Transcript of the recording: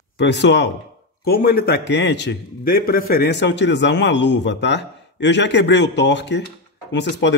Pessoal, como ele tá quente, dê preferência a utilizar uma luva, tá? Eu já quebrei o torque, como vocês podem